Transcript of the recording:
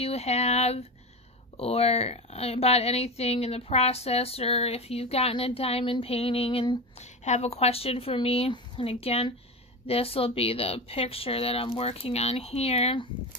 You have, or about anything in the process, or if you've gotten a diamond painting and have a question for me. And again, this will be the picture that I'm working on here.